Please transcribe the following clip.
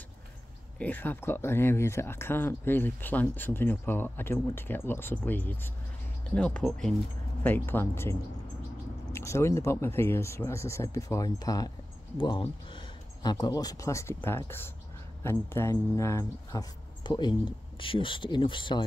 If I've got an area that I can't really plant something up or I don't want to get lots of weeds, then I'll put in fake planting. So in the bottom of here, so as I said before in part one, I've got lots of plastic bags, and then I've put in just enough soil.